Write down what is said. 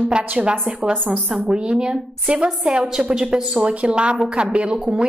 para ativar a circulação sanguínea. Se você é o tipo de pessoa que lava o cabelo com